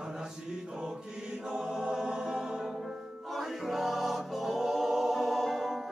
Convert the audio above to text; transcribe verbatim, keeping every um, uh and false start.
悲しい時のありがとう。